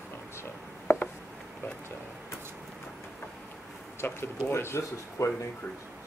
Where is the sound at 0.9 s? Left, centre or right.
Left.